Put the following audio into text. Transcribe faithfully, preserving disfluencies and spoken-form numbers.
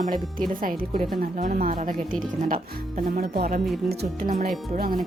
നമ്മളെ ഭിത്തിയുടെ സൈഡിൽ കൂടിയൊക്കെ നല്ലോണം മാറാല കെട്ടിയിരിക്കുന്നുണ്ടാവും. അപ്പം നമ്മൾ പുറം വീടിന്റെ ചുറ്റും നമ്മളെപ്പോഴും അങ്ങനെ.